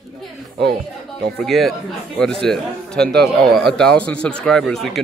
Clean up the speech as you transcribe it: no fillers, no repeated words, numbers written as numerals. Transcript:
Oh, don't forget, what is it? 10,000, oh, 1,000 subscribers. We can